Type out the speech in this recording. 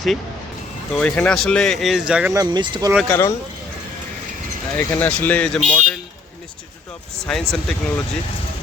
তো এখানে আসলে এই জায়গার নাম মিস্ট বলার কারণ এখানে আসলে এই যে Model Institute of Science and Technology।